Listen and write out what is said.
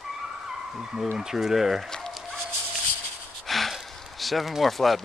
He's moving through there. 7 more flat.